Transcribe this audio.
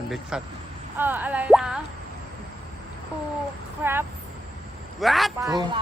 Breakfast อะไรนะ ปู crab What? โอ้